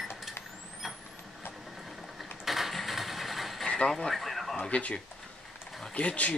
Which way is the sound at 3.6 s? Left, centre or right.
Centre.